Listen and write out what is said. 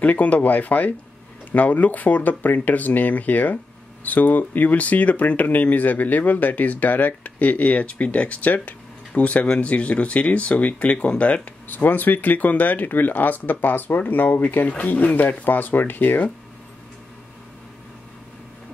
Click on the Wi-Fi. Now look for the printer's name here. So you will see the printer name is available, that is Direct AAHP DeskJet 2700 series. So we click on that. So once we click on that, it will ask the password. Now we can key in that password here.